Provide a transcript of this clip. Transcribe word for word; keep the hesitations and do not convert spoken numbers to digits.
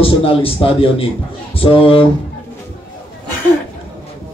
Personal study on it. So,